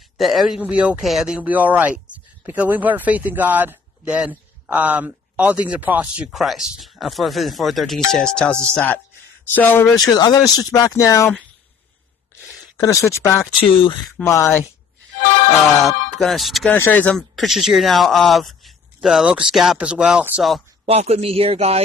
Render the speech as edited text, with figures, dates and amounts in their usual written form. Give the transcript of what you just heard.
That everything will be okay, everything will be all right. Because when we put our faith in God, then all things are possible through Christ. And Philippians 4:13 tells us that. So I'm going to switch back now. Going to switch back to my, gonna show you some pictures here now of the Locust Gap as well. So walk with me here, guys.